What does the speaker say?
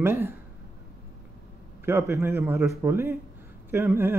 Ποια παιχνίδια μου αρέσουν πολύ και.